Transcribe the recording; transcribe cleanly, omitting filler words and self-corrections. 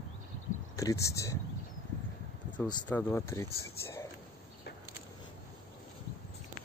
30. Это высота 2,30.